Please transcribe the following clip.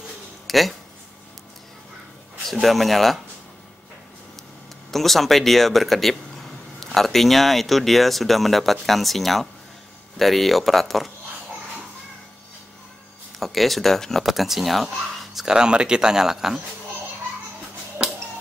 Oke, sudah menyala. Tunggu sampai dia berkedip. Artinya itu dia sudah mendapatkan sinyal dari operator. Oke, sudah mendapatkan sinyal. Sekarang mari kita nyalakan.